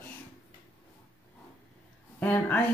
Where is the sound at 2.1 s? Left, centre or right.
Centre.